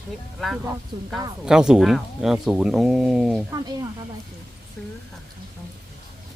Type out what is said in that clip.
นี่ล่างออก 09 90 90 โอ้ ทำเองเหรอคะบายสี ซื้อค่ะ